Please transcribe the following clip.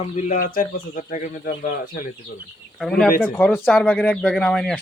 আলহামদুলিল্লাহ 4-5 হাজার টাকার মধ্যে আমরা সেল হতে পারবো। তার মানে আপনার খরচ 4 ভাগের 1 ভাগে নামাই নিয়ে।